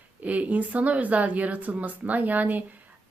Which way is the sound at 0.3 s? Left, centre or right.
Right.